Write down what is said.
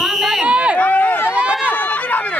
Πάμε!